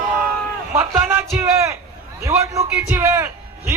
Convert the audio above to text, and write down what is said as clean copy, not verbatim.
मतदानाची वेळ, निवडणुकीची वेळ ही.